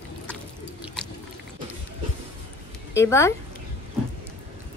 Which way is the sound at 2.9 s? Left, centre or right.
Centre.